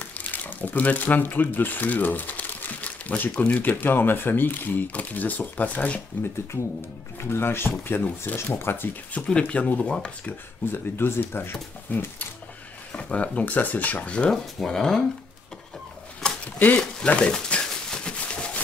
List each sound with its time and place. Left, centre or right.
0.0 s speech: left
3.8 s speech: left
6.5 s speech: left
8.4 s speech: left
9.2 s speech: left
9.5 s speech: left
10.6 s speech: left
12.9 s speech: left
14.3 s speech: centre
16.5 s speech: left
17.0 s a sound: left